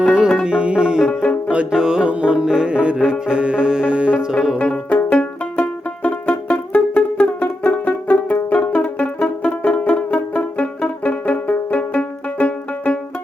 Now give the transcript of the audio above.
তুমি আজ মনে রেখেছ।